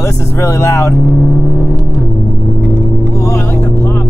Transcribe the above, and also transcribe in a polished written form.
This is really loud. Oh, I like the pop.